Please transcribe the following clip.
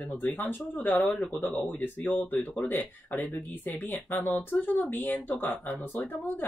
の随伴症状で現れることが多いですよというところで、アレルギー性鼻炎。通常の鼻炎とか、そういったもので